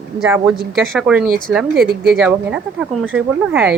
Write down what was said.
যাব জিজ্ঞাসা করে নিয়েছিলাম যে এদিক দিয়ে যাবো কিনা, তো ঠাকুরমশাই বললো হ্যাঁ।